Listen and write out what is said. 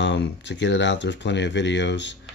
To get it out. There's plenty of videos.